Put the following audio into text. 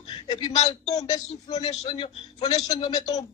Epi m al tonbe sou Flo Nation yo. Flo Nation yo mete yon.